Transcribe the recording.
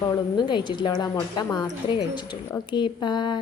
അവളൊന്നും കഴിച്ചിട്ടില്ല, അവൾ ആ മുട്ട മാത്രമേ കഴിച്ചിട്ടുള്ളൂ. Okay, bye.